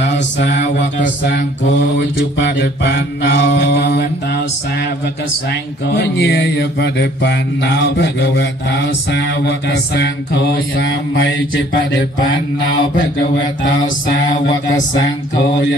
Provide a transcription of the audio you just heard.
Sāvakasaṅgho, ujupaṭipanno bhagavato sāvakasaṅgho, ñāyapaṭipanno bhagavato sāvakasaṅgho, sāmīcipaṭipanno bhagavato sāvakasaṅgho,